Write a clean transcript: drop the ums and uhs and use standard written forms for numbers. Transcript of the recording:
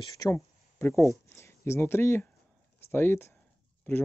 В чем прикол? Изнутри стоит.